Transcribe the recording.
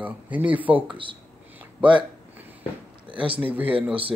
He need focus. But that's neither here nor there.